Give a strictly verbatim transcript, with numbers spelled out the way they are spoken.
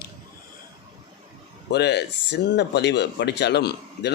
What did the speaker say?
ஒரு சின்ன பதிவு படித்தாலும் தின.